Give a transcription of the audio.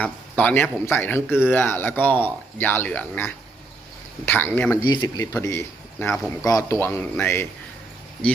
ครับตอนนี้ผมใส่ทั้งเกลือแล้วก็ยาเหลืองนะ ถังเนี่ยมัน 20 ลิตรพอดีนะครับผมก็ตวงใน